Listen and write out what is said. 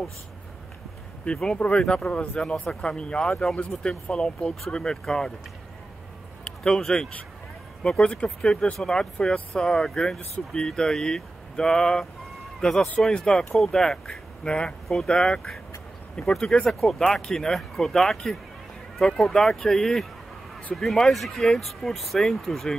E vamos aproveitar para fazer a nossa caminhada, ao mesmo tempo falar um pouco sobre o mercado. Então, gente, uma coisa que eu fiquei impressionado foi essa grande subida aí das ações da Kodak, né? Kodak, em português é Kodak, né? Kodak. Então a Kodak aí subiu mais de 500%, gente.